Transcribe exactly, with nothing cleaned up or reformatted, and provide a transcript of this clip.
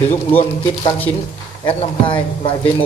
Sử dụng luôn kit tám chín S năm hai loại V một.